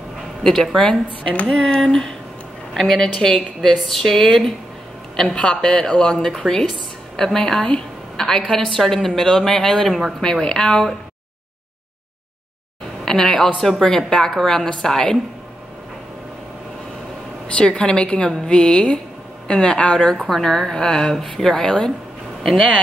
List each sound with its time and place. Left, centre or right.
0.4 s a woman's voice: centre
1.3 s a woman's voice: left; by 10.1 s centre
10.2 s a woman's voice: centre
13.0 s a woman's voice: centre
17.5 s a woman's voice: left
20.2 s a woman's voice: centre